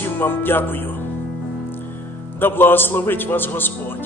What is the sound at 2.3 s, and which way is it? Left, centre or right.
A man's voice, left.